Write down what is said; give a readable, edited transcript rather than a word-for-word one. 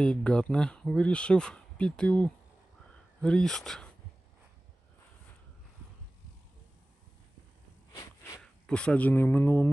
Гатне вирішив піти у ріст. Посаджений в минулому.